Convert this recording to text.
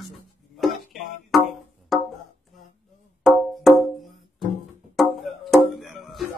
Knock my door. Knock my door. Knock my door.